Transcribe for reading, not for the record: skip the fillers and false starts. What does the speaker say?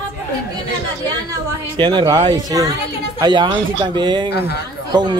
Tiene a la Diana o a Tiene Ray, sí. A Yancy también. Con